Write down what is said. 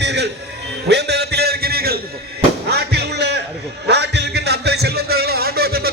உயர்ந்த இடத்திலே இருக்கிறீர்கள். நாட்டில் இருக்கின்ற அத்தனை செல்வந்தர்களும் ஆண்டோர்.